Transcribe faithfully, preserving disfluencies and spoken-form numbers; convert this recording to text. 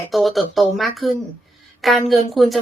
โตเติบโตมากขึ้น การเงินคุณจะ